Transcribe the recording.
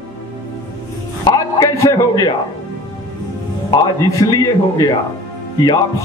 आज कैसे हो गया? आज इसलिए हो गया कि आप।